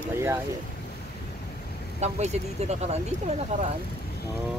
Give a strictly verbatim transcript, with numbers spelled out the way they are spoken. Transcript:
Mahiyain. Tambay siya dito nakaraan. Dito na nakaraan. Oo.